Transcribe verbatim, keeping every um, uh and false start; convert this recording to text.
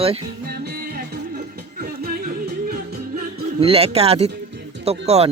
ย นี่แหละกาที่ ตกก่อน.